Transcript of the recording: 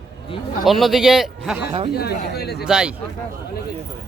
অন্যদিকে যাই।